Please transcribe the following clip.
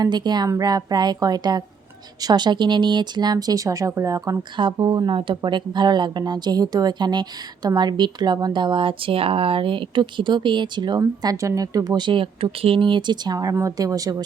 এখান থেকে আমরা প্রায় কয়টা শশা কিনে নিয়েছিলাম, সেই শশাগুলো এখন খাবো, নয়তো পরে ভালো লাগবে না। যেহেতু এখানে তোমার বিট লবণ দেওয়া আছে, আর একটু খিদেও পেয়েছিল, তার জন্য একটু বসে একটু খেয়ে নিয়েছি ছাওয়ার মধ্যে বসে বসে।